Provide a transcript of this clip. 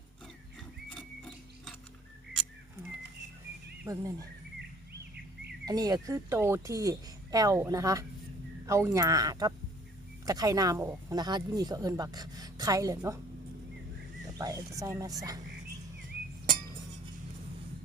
เบิ่งนั่นนี่ อันนี้ก็คือโตที่แอลนะคะ เอาหญ้ากับ ตะไคร่น้ำออกนะคะอยู่นี่ก็เอิ้นบักไข่เลยเนาะ ต่อไปเอาจะใส่แมสซะ